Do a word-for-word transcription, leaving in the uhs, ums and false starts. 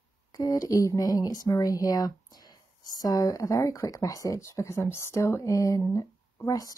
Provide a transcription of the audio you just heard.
Good evening, it's Marie here. So a very quick message because I'm still in rest.